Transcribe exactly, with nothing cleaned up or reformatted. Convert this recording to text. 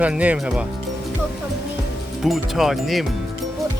부처님 해봐. 부처님. 부처님.